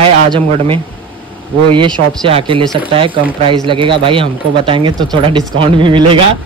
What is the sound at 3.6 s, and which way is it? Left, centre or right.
Speech, centre.